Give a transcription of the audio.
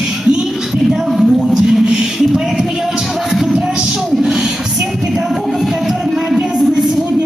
И педагоги. И поэтому я очень вас попрошу, всех педагогов, которым мы обязаны сегодня.